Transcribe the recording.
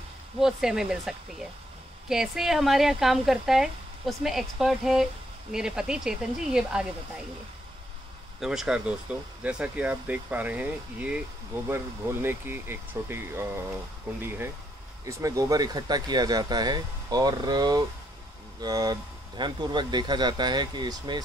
वो उससे हमें मिल सकती है। कैसे ये हमारे यहाँ काम करता है उसमें एक्सपर्ट है मेरे पति चेतन जी, ये आगे बताएंगे। नमस्कार दोस्तों, जैसा कि आप देख पा रहे हैं ये गोबर घोलने की एक छोटी कुंडी है। इसमें गोबर इकट्ठा किया जाता है और ध्यानपूर्वक देखा जाता है कि इसमें।